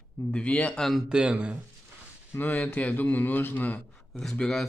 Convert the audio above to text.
Две антенны. Но это, я думаю, нужно разбираться.